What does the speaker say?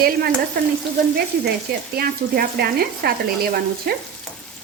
તેલમાં લસણની સુગંધ બેસી જાય છે ત્યાં સુધી આપણે આને સાતળી લેવાનું છે.